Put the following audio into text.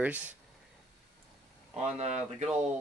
On the good old